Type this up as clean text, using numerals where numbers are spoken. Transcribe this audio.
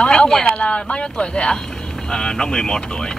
Ông này là bao nhiêu tuổi rồi ạ? À, nó 11 tuổi.